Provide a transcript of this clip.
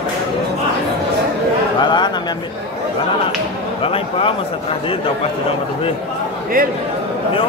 Vai lá na minha. Vai lá em Palmas, atrás dele, dá o partidão pra tu ver. Ele? Meu.